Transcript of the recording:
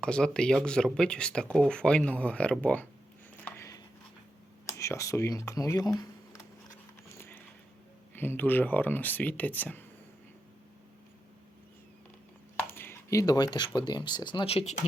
Показати, як зробити ось такого файного герба. Зараз увімкну його. Він дуже гарно світиться. І давайте ж подивимося. Значить,